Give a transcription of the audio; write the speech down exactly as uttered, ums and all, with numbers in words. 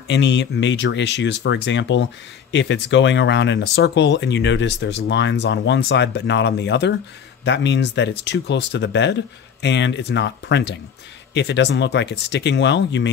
Any major issues. For example, if it's going around in a circle and you notice there's lines on one side but not on the other, that means that it's too close to the bed and it's not printing. If it doesn't look like it's sticking well, you may